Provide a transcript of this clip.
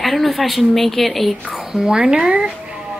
I don't know if I should make it a corner.